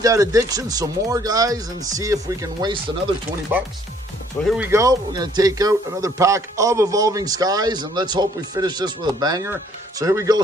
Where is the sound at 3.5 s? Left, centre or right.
Centre.